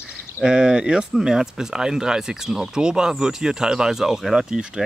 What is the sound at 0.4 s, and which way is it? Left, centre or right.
Speech, centre.